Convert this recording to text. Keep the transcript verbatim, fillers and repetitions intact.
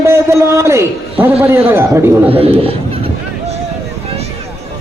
ఎద్దులు రావాలి. తదుపరి ఎదగా రెడీ ఉన్నా, రెడీ ఉన్నా.